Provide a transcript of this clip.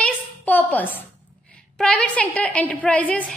Is purpose. Private sector enterprises.